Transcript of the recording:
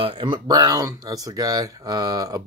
Emmett Brown, that's the guy. A